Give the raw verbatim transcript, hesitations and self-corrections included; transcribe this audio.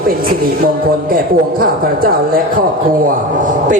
เป็นสิริมงคลแก่ปวงข้าพระเจ้าและครอบครัวเป็น